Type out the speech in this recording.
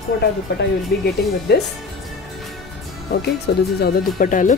Kota dupatta you will be getting with this. Okay, so this is how the dupatta looks.